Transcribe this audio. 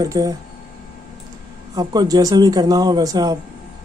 करके आपको जैसे भी करना हो वैसे आप।